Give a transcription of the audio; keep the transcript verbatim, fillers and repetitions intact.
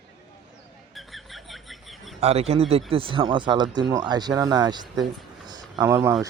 আর এখানে দেখতেছি আমার সালাউদ্দিন আইসে না না আসতে আমার মানুষ।